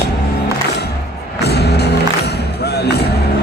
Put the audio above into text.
Riley.